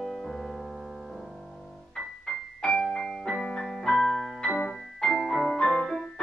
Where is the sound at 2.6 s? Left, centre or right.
Centre.